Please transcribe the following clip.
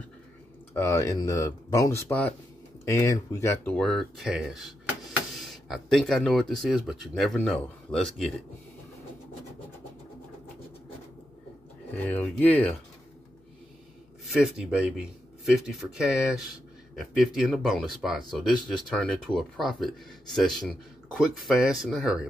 In the bonus spot, and we got the word cash. I think I know what this is, but you never know. Let's get it. Hell yeah. 50, baby. 50 for cash and 50 in the bonus spot. So this just turned into a profit session, quick, fast, in a hurry.